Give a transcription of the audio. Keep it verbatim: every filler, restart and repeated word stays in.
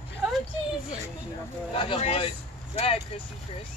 Oh, jeez. Back up, boys. Go ahead, Chrissy, Chris.